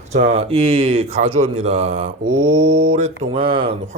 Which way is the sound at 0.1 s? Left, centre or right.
Right.